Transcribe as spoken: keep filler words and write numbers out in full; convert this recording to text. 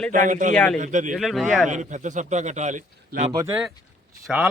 దానికి తీయాలి, పెద్దది. వెడల్పు తీయాలి. పెద్ద సప్టా కట్టాలి, లేకపోతే చాలా.